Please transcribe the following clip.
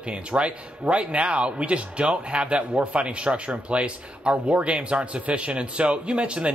Right? Right now, we just don't have that warfighting structure in place. Our war games aren't sufficient. And so you mentioned the